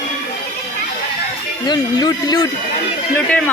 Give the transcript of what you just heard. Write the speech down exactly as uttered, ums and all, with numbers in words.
লুট লুট লুটের।